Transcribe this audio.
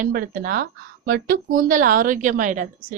பயன்படுத்தினா மட்டும் கூந்தல் ஆரோக்கியமாயிடாது. சரி.